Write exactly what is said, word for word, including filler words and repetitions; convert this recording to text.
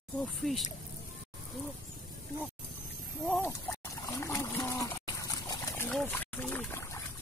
Oh, fish. Oh, oh, oh. Oh, fish.